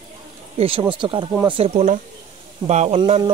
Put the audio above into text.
এই সমস্ত কার্পু মাছের পোনা বা অন্যান্য।